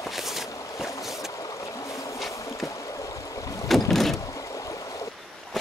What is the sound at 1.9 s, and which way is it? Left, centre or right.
Boat, left.